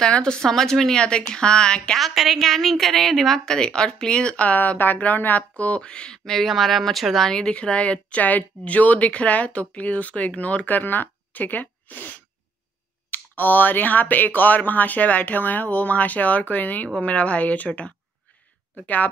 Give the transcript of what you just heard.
है ना तो समझ में नहीं आता कि हाँ क्या करें क्या नहीं करें, दिमाग का। और प्लीज़ बैकग्राउंड में आपको मे भी हमारा मच्छरदानी दिख रहा है या चाहे जो दिख रहा है तो प्लीज़ उसको इग्नोर करना, ठीक है। और यहाँ पे एक और महाशय बैठे हुए हैं, वो महाशय और कोई नहीं, वो मेरा भाई है छोटा। तो क्या आप